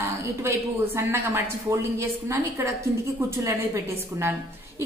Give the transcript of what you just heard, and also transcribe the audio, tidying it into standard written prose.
ఇటువైపు సన్నగా మడిచి ఫోల్డింగ్ చేసుకున్నాను. ఇక్కడ కిందికి కుచ్చులు అనేది పెట్టేసుకున్నాను.